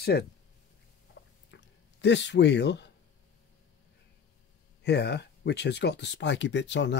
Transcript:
Said, this wheel here, which has got the spiky bits on